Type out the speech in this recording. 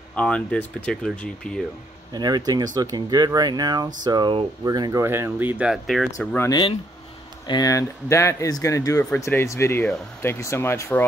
on this particular GPU. And everything is looking good right now, so we're gonna go ahead and leave that there to run in. And that is gonna do it for today's video. Thank you so much for all.